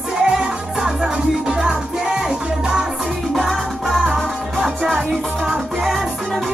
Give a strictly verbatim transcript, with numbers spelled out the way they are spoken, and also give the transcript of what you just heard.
散々引っ張ってきてダンシーナンバー。わちゃいつだって好きな。